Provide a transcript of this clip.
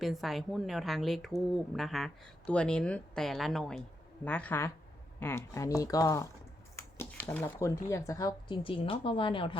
เป็นสายหุ้นแนวทางเลขธูปนะคะ ตัวเน้นแต่ละหน่อยนะคะ อันนี้ก็ สำหรับคนที่อยากจะเข้าจริงๆเนาะเพราะว่าแนวทาง